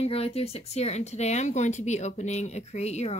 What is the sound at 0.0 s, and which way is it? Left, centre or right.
Speech, left.